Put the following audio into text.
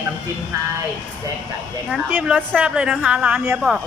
น้ำจิ้มให้แยกไก่แยก น้ำจิ้มรสแซ่บเลยนะคะ ร้านเนี้ยบอก